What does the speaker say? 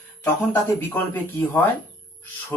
তখন তাতে বিকল্পে কি হয়?